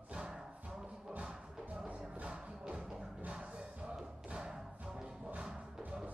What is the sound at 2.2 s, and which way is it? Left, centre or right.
Music, right.